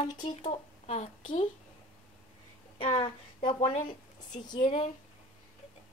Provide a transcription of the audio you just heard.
Ganchito aquí. Le ponen, si quieren.